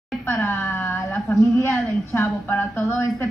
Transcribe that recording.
Para la familia del Chavo, para todo este